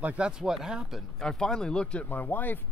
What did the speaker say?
Like, that's what happened. I finally looked at my wife.